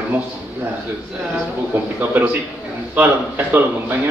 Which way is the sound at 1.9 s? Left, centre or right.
Right.